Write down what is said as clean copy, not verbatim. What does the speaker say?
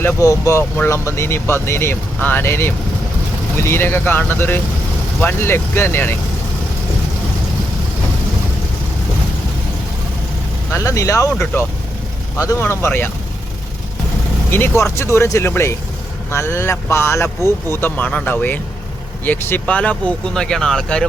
പോകുമ്പോൾ മുള്ളമ്പന്നീനെയും പന്നീനെയും ആനേനെയും പുലീനെയൊക്കെ കാണുന്നതൊരു വൻ ലക്ക് തന്നെയാണ്. നല്ല നിലാവുണ്ട് കേട്ടോ, അത് വേണം പറയാം. ഇനി കുറച്ച് ദൂരം ചെല്ലുമ്പോഴേ നല്ല പാലപ്പൂ പൂത്ത മണം ഉണ്ടാവേ. യക്ഷിപ്പാല പൂക്കുന്നൊക്കെയാണ് ആൾക്കാർ.